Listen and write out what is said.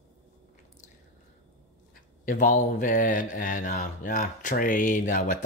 Evolve it and yeah, trade with